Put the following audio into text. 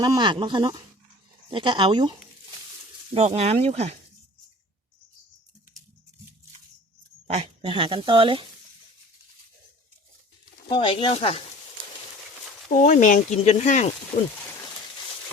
น้ำหมากเนาะค่ะเนาะ แต่ก็เอาอยู่ ดอกงามอยู่ค่ะ ไปหากันต่อเลย พออีกแล้วค่ะ โอ้ยแมงกินจนห้างคุณ